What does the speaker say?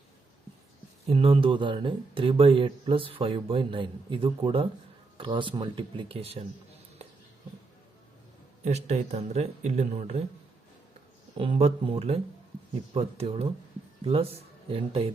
ಇನ್ನೊಂದು ಉದಾಹರಣೆ, 3 by 8 plus 5 by 9. ಇದು ಕೂಡ ಕ್ರಾಸ್ ಮಲ್ಟಿಪ್ಲಿಕೇಶನ್. ಎಷ್ಟೈತಂದರೆ ಇಲ್ಲಿ ನೋಡ್ರಿ, ಒಂಬತ್ತು ಮೂರಲೆ 27 ಪ್ಲಸ್ ಎಂಟೈದು.